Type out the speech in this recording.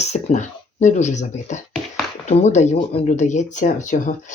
Розсипна, не дуже забита. Тому додається цього.